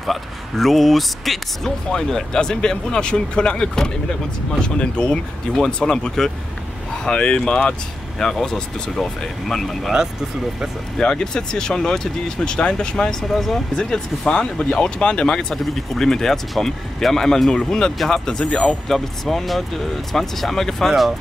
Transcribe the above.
Los geht's! So, Freunde, da sind wir im wunderschönen Köln angekommen. Im Hintergrund sieht man schon den Dom, die Hohenzollernbrücke. Heimat. Ja, raus aus Düsseldorf, ey. Mann, Mann, Mann. Was? Düsseldorf besser. Ja, gibt's jetzt hier schon Leute, die dich mit Steinen beschmeißen oder so? Wir sind jetzt gefahren über die Autobahn. Der Margitz hatte wirklich Probleme, hinterherzukommen. Wir haben einmal 0 100 gehabt, dann sind wir auch, glaube ich, 220 einmal gefahren. Ja.